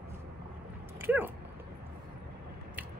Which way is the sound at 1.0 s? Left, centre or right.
Centre.